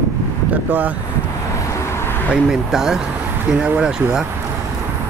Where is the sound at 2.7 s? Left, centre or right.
Centre.